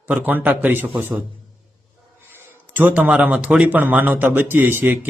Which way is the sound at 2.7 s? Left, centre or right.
Right.